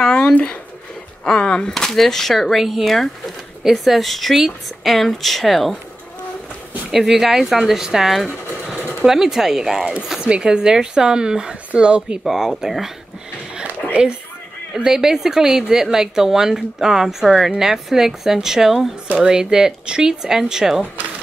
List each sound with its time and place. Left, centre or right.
0.1 s a sound: left
1.2 s speech: centre
1.7 s speech: centre
6.9 s a woman's voice: centre
10.2 s a woman's voice: centre
12.3 s a woman's voice: centre
14.8 s a woman's voice: centre